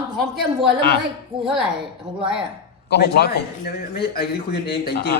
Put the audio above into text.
หอมแก้มบัวแล้วมึงให้กูเท่าไหร่600อ่ะ ก็600ผม ไม่ไอ้นี่คุยกันเองแต่จริง